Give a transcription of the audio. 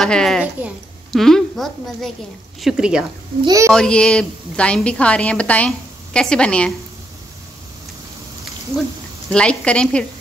है। बहुत मजे के हैं। शुक्रिया। और ये जाइम भी खा रहे हैं, बताएं कैसे बने हैं? गुड। लाइक करें फिर।